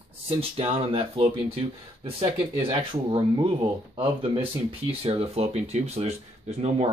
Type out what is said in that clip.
Cinch down on that fallopian tube. The second is actual removal of the missing piece here of the fallopian tube, so there's no more